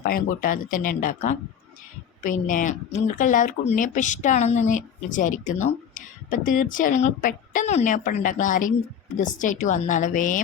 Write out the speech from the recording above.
പഴം കൂട്ടാതെ തന്നെ ഉണ്ടാക്കാം. പിന്നെ നിങ്ങൾക്കെല്ലാവർക്കും ഉണ്ണിയപ്പം ഇഷ്ടമാണെന്ന് വിചാരിക്കുന്നു. അപ്പോൾ തീർച്ചയായും നിങ്ങൾ പെട്ടെന്ന് ഉണ്ണിയപ്പം ഉണ്ടാക്കണം. ആരെങ്കിലും ഗസ്റ്റായിട്ട് വന്നാൽ വേഗം.